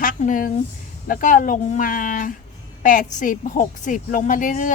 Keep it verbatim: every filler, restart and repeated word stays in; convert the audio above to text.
พักหนึ่งแล้วก็ลงมา แปดสิบ หกสิบ ลงมาเรื่อยๆ